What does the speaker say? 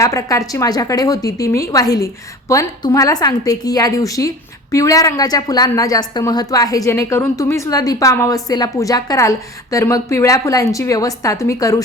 प्रकारची माझ्याकडे होती ती मी वाहिली. पण तुम्हाला सांगते की या दिवशी पिवळ्या रंगाच्या फुलांना जास्त महत्त्व आहे, जेणेकरून तुम्ही सुद्धा दीपा अमावस्येला पूजा कराल तर मग पिवळ्या फुलांची व्यवस्था तुम्ही करू.